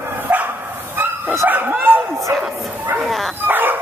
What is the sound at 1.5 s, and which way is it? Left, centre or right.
Speech, right.